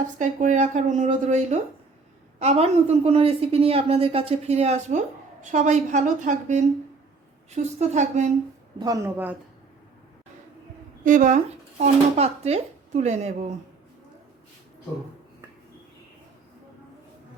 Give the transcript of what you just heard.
Subscribe করে রাখার অনুরোধ রইল। আবার নতুন কোনো রেসিপি নিয়ে আপনাদের কাছে ফিরে আসব। সবাই ভালো থাকবেন, সুস্থ থাকবেন। ধন্যবাদ। এবার অন্য পাত্রে তুলে নেব।